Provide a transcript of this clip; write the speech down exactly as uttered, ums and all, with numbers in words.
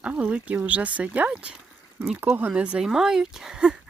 А великі вже сидять, нікого не займають.